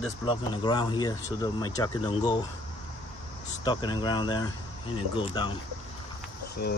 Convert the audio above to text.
This block on the ground here so that my jacket don't go stuck in the ground there and it go down. So.